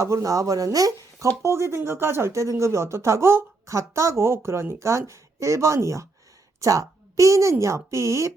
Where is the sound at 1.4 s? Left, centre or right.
Right.